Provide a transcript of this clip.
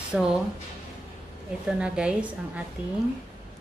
So, ito na guys ang ating